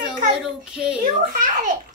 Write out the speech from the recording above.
A little kid. You had it.